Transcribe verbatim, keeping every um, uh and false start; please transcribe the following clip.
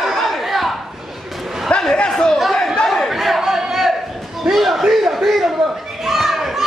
Dale, eso, bien, dale. Tira, tira, tira nomás.